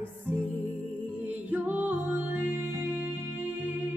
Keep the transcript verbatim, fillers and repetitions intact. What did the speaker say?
See your.